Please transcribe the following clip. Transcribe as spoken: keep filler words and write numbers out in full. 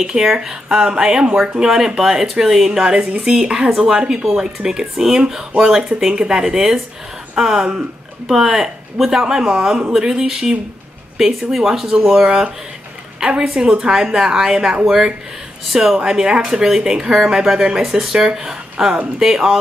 Daycare. Um, I am working on it, but it's really not as easy as a lot of people like to make it seem or like to think that it is. Um, but without my mom, literally she basically watches Alora every single time that I am at work. So, I mean, I have to really thank her, my brother, and my sister. Um, they all